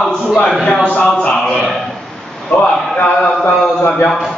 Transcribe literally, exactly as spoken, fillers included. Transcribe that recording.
处乱飘，烧着了，好吧？要要到处乱飘。